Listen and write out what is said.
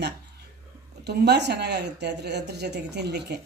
ತುಂಬ ಚೆನ್ನಾಗಾಗುತ್ತೆ ಅದ್ರ ಜೊತೆಗೆ ತಿನ್ನಲಿಕ್ಕೆ.